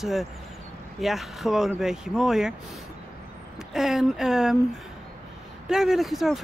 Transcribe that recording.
Ja, gewoon een beetje mooier. En daar wil ik het over.